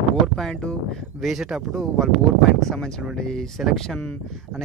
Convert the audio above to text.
Bore point వేసేటప్పుడు వాళ్ళు bore పాయింట్కి సంబంధించినటువంటి సెలక్షన్.